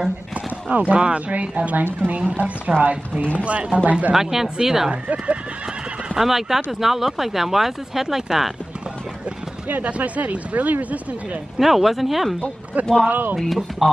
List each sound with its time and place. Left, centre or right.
0.7 s speech: right
0.9 s speech: right
1.3 s speech: right
3.4 s speech: right
4.1 s speech: centre
5.0 s speech: right
6.1 s speech: centre
9.7 s speech: right
11.5 s speech: centre
13.0 s speech: right
13.5 s speech: centre